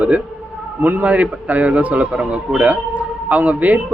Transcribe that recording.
முன்மாதிரி தலைவர்கள் சொல்லப்படுறவங்க கூட அவங்க வேட்பு.